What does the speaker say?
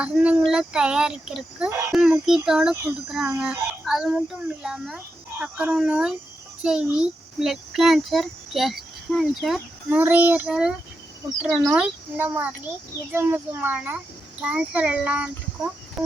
மருந்துங்களை தயாரிக்கிறதுக்கு முக்கியத்துவம் கொடுக்குறாங்க. அது மட்டும் இல்லாமல் சர்க்கரை நோய், HIV, blood cancer, chest cancer, நுரையீரல் புற்றுநோய், இந்த மாதிரி விதவிதமான கேன்சர் எல்லாத்துக்கும்.